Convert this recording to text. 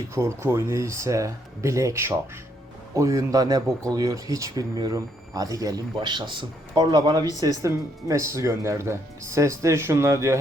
Korku oyunu ise Black Shore. Oyunda ne bok oluyor hiç bilmiyorum. Hadi gelin başlasın. Orla bana bir sesli mesaj gönderdi. Sesli şunlar diyor.